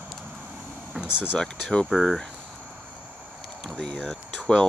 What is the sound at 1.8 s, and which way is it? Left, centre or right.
Speech, centre.